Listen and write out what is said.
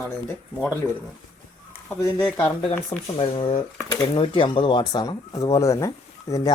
ആണ് ഇതിന്റെ മോഡൽ വരുന്നത്. അപ്പോൾ ഇതിന്റെ കറണ്ട് കൺസംഷൻ വരുന്നത് 850 വാട്ട്സാണ്. അതുപോലെ തന്നെ ഇതിന്റെ